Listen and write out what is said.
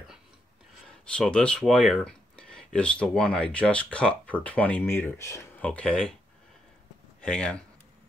So this wire is the one I just cut for 20 meters, okay? Hang on.